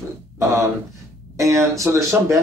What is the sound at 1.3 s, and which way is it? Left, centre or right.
Speech, right.